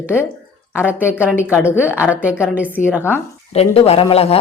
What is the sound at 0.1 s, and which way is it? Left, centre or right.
Speech, centre.